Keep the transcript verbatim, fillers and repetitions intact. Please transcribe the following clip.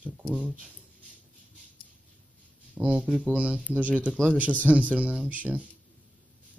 Такой вот. О, прикольно. Даже эта клавиша сенсорная вообще.